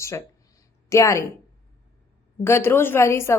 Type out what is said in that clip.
છે. ત્યારે ગતરોજ વહેલી